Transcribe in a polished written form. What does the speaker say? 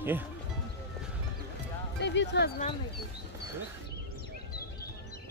Yeah. Save you to.